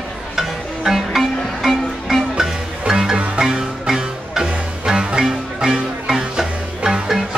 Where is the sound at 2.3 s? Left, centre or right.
Centre.